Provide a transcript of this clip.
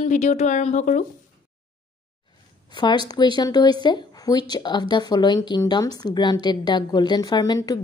ভিডিঅ'টো আৰম্ভ কৰোঁ। ফাৰ্ষ্ট কুৱেশ্যনটো হৈছে, which of the following kingdoms granted the Golden Ferment to